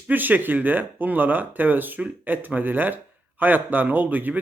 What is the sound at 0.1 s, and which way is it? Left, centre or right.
Speech, right.